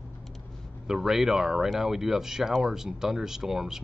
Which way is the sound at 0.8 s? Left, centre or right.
Centre.